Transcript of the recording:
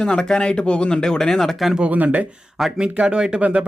നടക്കാനായിട്ട് പോകുന്നുണ്ട്, ഉടനെ നടക്കാൻ പോകുന്നുണ്ട്. അഡ്മിറ്റ് കാർഡുമായിട്ട് ബന്ധപ്പെട്ട.